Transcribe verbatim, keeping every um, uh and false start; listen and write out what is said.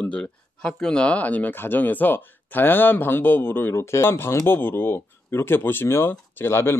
학교나 아니면 가정에서 다양한 방법으로 이렇게 방법으로 이렇게 보시면 제가 라벨.